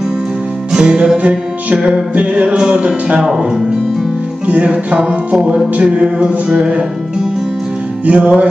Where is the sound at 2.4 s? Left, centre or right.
Centre.